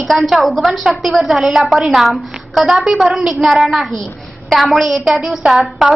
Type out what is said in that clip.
पिकांच्या उगवण शक्तीवर झालेला परिणाम कदापि भरून निघणारा नाही. त्यामुळे येत्या दिवसात.